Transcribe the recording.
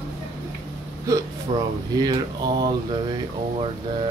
From here all the way over there.